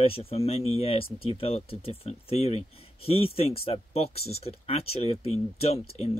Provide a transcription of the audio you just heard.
Treasure for many years and developed a different theory. He thinks that boxes could actually have been dumped in the